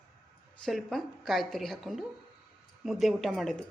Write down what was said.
ಸ್ವಲ್ಪ ಕಾಯಿ ತುರಿ ಹಾಕ್ಕೊಂಡು ಮುದ್ದೆ ಊಟ ಮಾಡೋದು.